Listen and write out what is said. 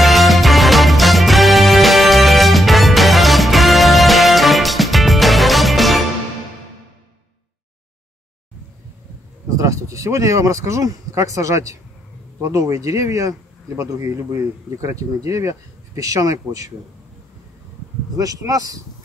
Здравствуйте! Сегодня я вам расскажу, как сажать плодовые деревья, либо другие любые декоративные деревья в песчаной почве. Значит, у нас